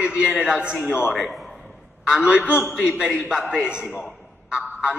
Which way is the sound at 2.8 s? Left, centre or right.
Centre.